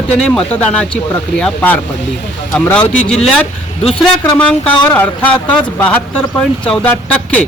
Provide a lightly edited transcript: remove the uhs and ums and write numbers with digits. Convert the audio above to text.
मतदानाची प्रक्रिया पार पडली. अमरावती जिल्ह्यात दुसऱ्या क्रमांकावर अर्थातच 72.14%